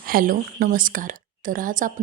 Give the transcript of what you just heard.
Hello, नमस्कार. तर आज आपण.